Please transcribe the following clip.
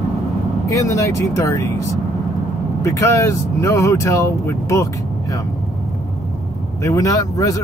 In the 1930s, because no hotel would book him. They would not